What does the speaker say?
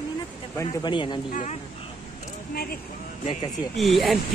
बनी तो बनी है ना दी। मैं देख कैसी है। MP।